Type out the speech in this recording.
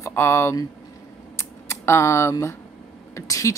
teaching.